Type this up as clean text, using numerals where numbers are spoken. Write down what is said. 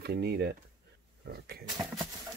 If you need it. Okay.